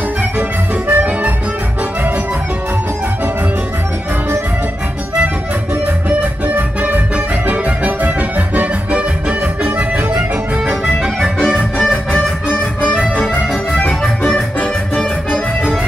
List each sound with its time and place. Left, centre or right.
0.8 s music: right
6.0 s music: right
11.3 s music: centre
11.8 s music: left
13.8 s music: centre